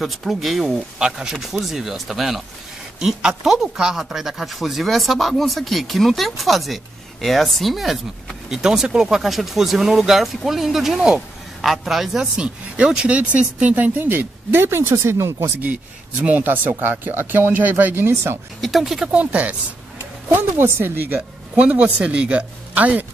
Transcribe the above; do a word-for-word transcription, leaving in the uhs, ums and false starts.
Eu despluguei o, a caixa de fusível, ó, tá vendo? E a todo carro atrás da caixa de fusível é essa bagunça aqui, que não tem o que fazer. É assim mesmo. Então você colocou a caixa de fusível no lugar, ficou lindo de novo. Atrás é assim. Eu tirei pra vocês tentarem entender. De repente, se vocês não conseguir desmontar seu carro aqui, aqui é onde aí vai a ignição. Então o que que acontece? Quando você liga, quando você liga a,